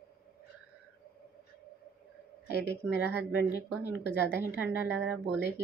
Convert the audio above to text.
ये देखिए मेरा हस्बैंड जी को, इनको ज़्यादा ही ठंडा लग रहा है, बोले कि।